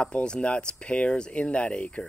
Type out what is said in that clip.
Apples, nuts, pears in that acre.